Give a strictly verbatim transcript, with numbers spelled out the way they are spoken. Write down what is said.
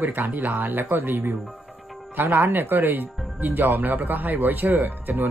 บริการที่ร้านแล้วก็รีวิว ทางร้านเนี่ยก็เลยยินยอมนะครับแล้วก็ให้ voucher จำนวน